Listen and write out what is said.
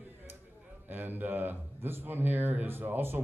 And this one here is also